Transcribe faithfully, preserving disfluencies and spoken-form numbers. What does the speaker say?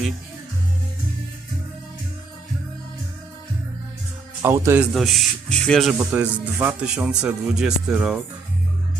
Auto jest dość świeże, bo to jest dwa tysiące dwudziesty rok.